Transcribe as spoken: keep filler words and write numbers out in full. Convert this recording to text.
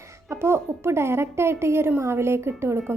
അപ്പോൾ ഉപ്പ് ഡയറക്റ്റായിട്ട് ഈ ഒരു മാവിലേക്ക് ഇട്ട് കൊടുക്കും.